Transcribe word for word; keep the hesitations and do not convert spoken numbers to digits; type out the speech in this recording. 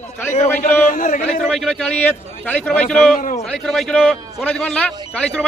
चाळीस रुपये किलो, चाळीस रुपये किलो, चाळीस, चाळीस रुपये किलो, चाळीस रुपये किलो. कोणाची कोणाला चाळीस रुपये.